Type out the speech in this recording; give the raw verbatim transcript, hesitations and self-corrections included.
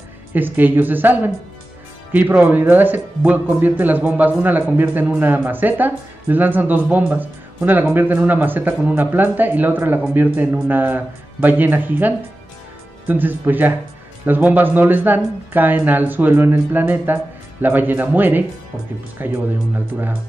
es que ellos se salven. ¿Qué probabilidad hace? Convierte las bombas, una la convierte en una maceta, les lanzan dos bombas. Una la convierte en una maceta con una planta y la otra la convierte en una ballena gigante. Entonces, pues ya, las bombas no les dan, caen al suelo en el planeta, la ballena muere, porque pues cayó de una altura.